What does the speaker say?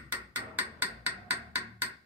(no speech)